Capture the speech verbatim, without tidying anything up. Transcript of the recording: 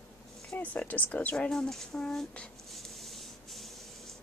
Okay, so it just goes right on the front.